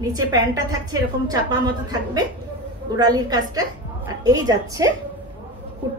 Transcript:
নিচে প্যান্টটা থাকছে এরকম চাপা মতো থাকবে গোড়ালির কাজটা। আর এই যাচ্ছে।